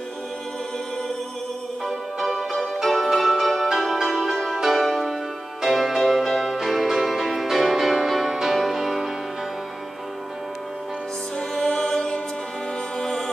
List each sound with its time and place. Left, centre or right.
1.9 s music: centre
11.3 s music: left